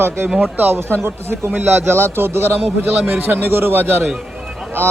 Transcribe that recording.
এই মুহূর্তে অবস্থান করতেছি কুমিল্লা জেলা 14গ্রাম উপজেলা মেরিসান্নি গরু বাজারে।